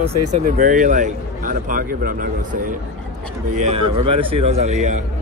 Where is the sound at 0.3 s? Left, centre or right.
Right.